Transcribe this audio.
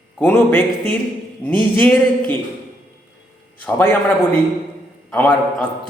কোনো ব্যক্তির নিজের কে? সবাই আমরা বলি আমার আত্মীয়।